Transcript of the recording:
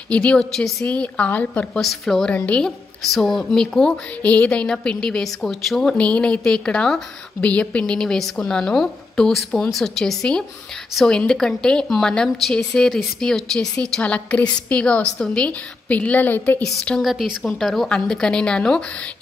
ఇది వచ్చేసి all purpose floor అండి. సో మీకు ఏదైనా పిండి వేసుకోవచ్చు. నేనైతే ఇక్కడ బియ్య పిండిని వేసుకున్నాను, 2 స్పూన్స్ వచ్చేసి. సో ఎందుకంటే మనం చేసే రెసిపీ వచ్చేసి చాలా క్రిస్పీగా వస్తుంది, పిల్లలైతే ఇష్టంగా తీసుకుంటారు. అందుకనే నేను